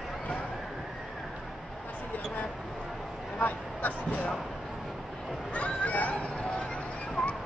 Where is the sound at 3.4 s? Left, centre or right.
Left.